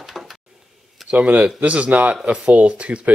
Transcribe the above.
So this is not a full toothpaste.